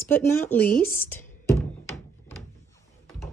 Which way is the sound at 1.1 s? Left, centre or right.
Centre.